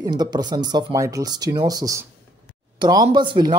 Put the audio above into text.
In the presence of mitral stenosis. Thrombus will